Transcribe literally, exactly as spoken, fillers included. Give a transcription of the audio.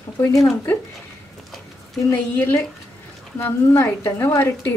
അപ്പോൾ ഇനി നമുക്ക് ഈ നെയ്യിൽ നന്നായിട്ടങ്ങ് വരട്ടി.